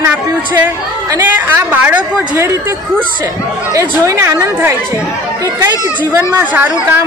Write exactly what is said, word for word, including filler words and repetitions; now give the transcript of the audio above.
આપ્યું છે અને આ બાળકો જે રીતે ખુશ છે એ જોઈને આનંદ થાય છે કે કંઈક જીવનમાં સારું કામ.